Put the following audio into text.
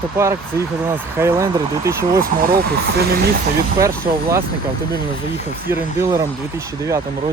Парк заїхав до нас Highlander 2008 року, семимісний від першого власника. Автомобіль у нас заїхав сірим дилером у 2009 році.